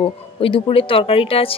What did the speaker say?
ওই দুপুরের তরকারিটা আছে।